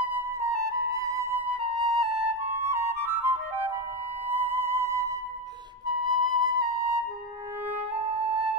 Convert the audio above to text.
(no speech)